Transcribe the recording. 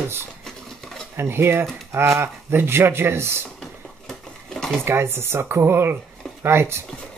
And here are the judges. These guys are so cool. Right.